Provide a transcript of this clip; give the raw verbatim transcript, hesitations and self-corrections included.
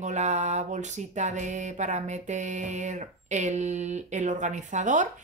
La bolsita de, para meter el, el organizador.